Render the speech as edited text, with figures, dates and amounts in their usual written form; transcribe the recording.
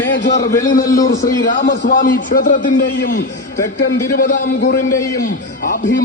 Major Velinellur Shri Ramaswamy ക്ഷേത്രത്തിന്റെയും തെക്കൻ തിരുവിതാംകൂറിന്റെയും.